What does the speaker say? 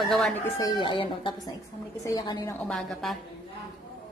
Pagawa ni Kisaya. Ayan o, tapos na exam ni Kisaya kaninang umaga pa.